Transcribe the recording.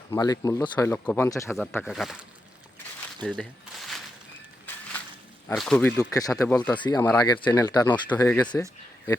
মালিক মূল্য 6,50,000 টাকা কাঠা। এই দেখেন। আর খুবই দুঃখের সাথে বলতাছি, আমার আগের চ্যানেলটা নষ্ট হয়ে গেছে।